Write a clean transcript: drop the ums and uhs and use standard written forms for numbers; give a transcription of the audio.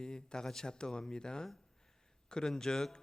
다 같이 합독합니다. 그런즉.